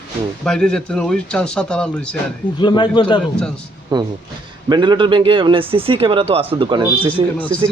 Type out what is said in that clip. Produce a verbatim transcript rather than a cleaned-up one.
বাইরে যেতে না, ওই চান্সটা তারা লইছে আর চান্স। হুম হুম ভেন্টিলেটর ব্যাংকে মানে সিসি ক্যামেরা তো আছে দোকানে? CC CC.